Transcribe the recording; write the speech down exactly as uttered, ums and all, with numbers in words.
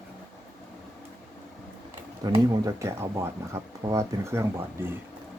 ตัวนี้ผมจะแกะเอาบอร์ดนะครับ เพราะว่าเป็นเครื่องบอร์ดดี